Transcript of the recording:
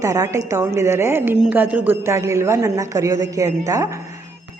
ತರಾಟೆಗೆ ತೊಗೊಂಡಿದ್ದಾರೆ, ನಿಮಗಾದರೂ ಗೊತ್ತಾಗಲಿಲ್ವ ನನ್ನ ಕರೆಯೋದಕ್ಕೆ ಅಂತ.